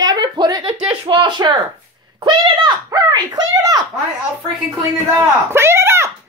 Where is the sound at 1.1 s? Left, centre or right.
Right.